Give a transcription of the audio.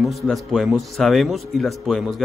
Las podemos, sabemos y las podemos.